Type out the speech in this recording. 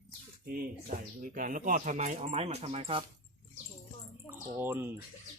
นี่ใส่ด้วยกันแล้วก็ทำไมเอาไม้มาทำไมครับ คน